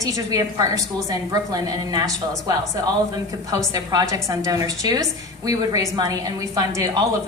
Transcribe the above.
Teachers, we have partner schools in Brooklyn and in Nashville as well. So all of them could post their projects on DonorsChoose. We would raise money, and we funded all of